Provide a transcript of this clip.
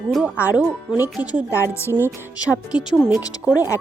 গুঁড়ো, আরও অনেক কিছু, দারচিনি সব কিছু মিক্সড করে।